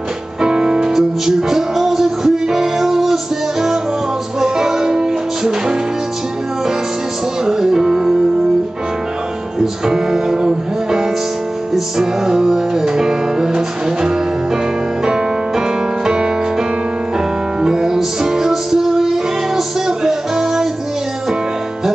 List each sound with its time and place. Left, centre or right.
0.4 s music: centre
4.4 s music: centre
7.4 s music: centre
9.6 s music: centre